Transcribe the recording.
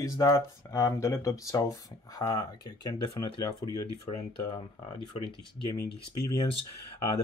Is that the laptop itself can definitely offer you a different gaming experience. The